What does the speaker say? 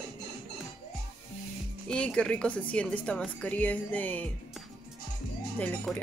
Y qué rico se siente esta mascarilla, es de.